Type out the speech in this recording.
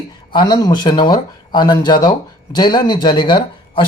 Anand ಮುಷನ್ನವರ್, Anand Jadhav, ಜೈಲಾನಿ ಜಾಲಿಗಾರ್.